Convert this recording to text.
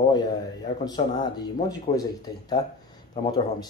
E ar-condicionado e um monte de coisa aí que tem, tá? Para motorhomes.